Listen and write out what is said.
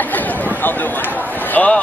I'll do one. Oh.